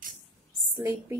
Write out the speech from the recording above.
Sleepy.